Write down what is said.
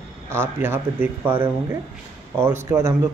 आप यहाँ पे देख पा रहे होंगे। और उसके बाद हम लोग।